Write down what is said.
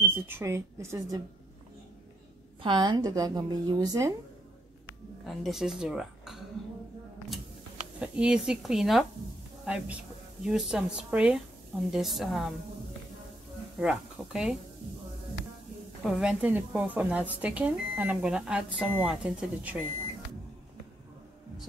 This is the tray, this is the pan that I'm going to be using, and this is the rack. For easy cleanup, I used some spray on this rack, okay, preventing the pork from not sticking. And I'm going to add some water into the tray. So